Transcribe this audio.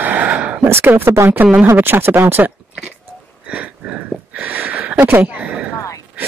Let's get off the bike and then have a chat about it. Okay.